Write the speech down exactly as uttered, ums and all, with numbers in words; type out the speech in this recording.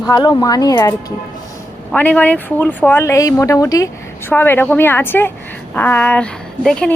ভালো মানের আর কি। অনেক অনেক ফুল ফল এই মোটামুটি সব এরকমই আছে। আর দেখে।